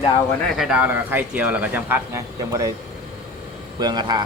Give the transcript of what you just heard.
ดาวก่อนได้ไข่ดาวแล้วก็ไข่เจียวแล้วก็จังพัดไงจังบ่ได้ เปลืองกระทะ